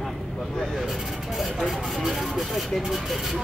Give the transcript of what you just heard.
But then they